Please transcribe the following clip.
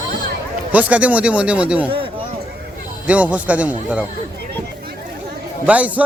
ফুচকা দিমু দিমু দিমু দিমু দিমু, ফুচকা দিমু, দাঁড়াও ভাই।